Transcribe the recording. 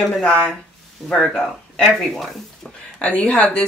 Gemini, Virgo, everyone. And you have this.